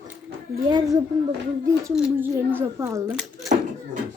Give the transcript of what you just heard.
Diğer jopum bozulduğu için bu yeni jopu aldım.